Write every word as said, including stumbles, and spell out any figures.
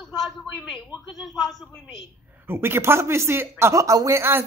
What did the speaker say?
Possibly mean? What could this possibly mean? We could possibly see a, a weird ass.